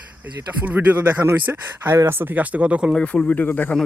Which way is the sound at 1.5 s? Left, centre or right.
Right.